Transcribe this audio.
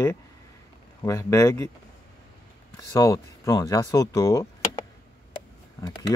O airbag solte. Pronto, já soltou. Aqui,